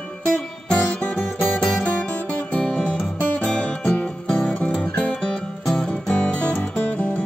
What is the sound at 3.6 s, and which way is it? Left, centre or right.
Music, left.